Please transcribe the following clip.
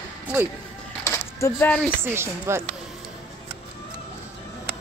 Wait, the battery station, but.